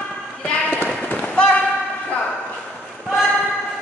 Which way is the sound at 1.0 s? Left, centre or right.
Left.